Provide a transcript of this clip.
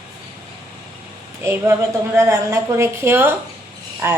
এইভাবে তোমরা রান্না করে খেও। আর।